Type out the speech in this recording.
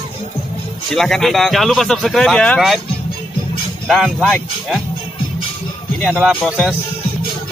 Silakan Anda jangan lupa subscribe ya. Subscribe dan like ya. Ini adalah proses.